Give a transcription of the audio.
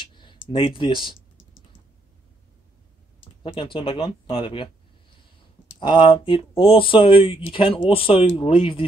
Needs this. Is that going to turn back on? Oh, there we go. You can also leave this.